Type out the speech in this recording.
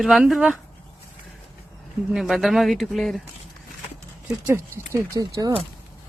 வந்துருவா, நீ பத்திரமா வீட்டுக்குள்ளே இரு. சுச்சோ சுச்சோ சுச்சோ.